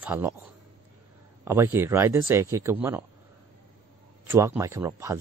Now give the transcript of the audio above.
Phalnok. Abai khe raida chaya khe kwbangmano chuak maikham rok phal.